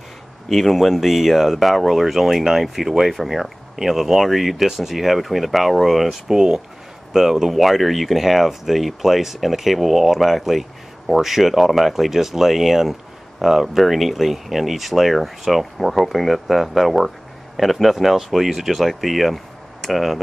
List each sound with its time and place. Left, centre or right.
0.5 s speech: centre
6.0 s speech: centre